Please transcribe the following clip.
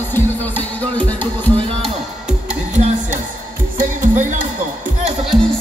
Nuestros seguidores del Grupo Soberano. Mil gracias. Seguimos bailando. Eso que dice.